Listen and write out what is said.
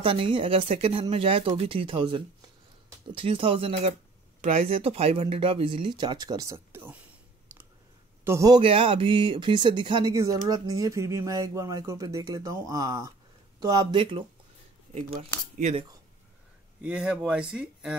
नहीं है, अगर सेकेंड हैंड में जाए तो भी 3000, तो 3000 अगर प्राइस है तो 500 आप इजीली चार्ज कर सकते हो। तो हो गया, अभी फिर से दिखाने की ज़रूरत नहीं है, फिर भी मैं एक बार माइक्रो पे देख लेता हूँ। हाँ तो आप देख लो एक बार, ये देखो, ये है वो आईसी।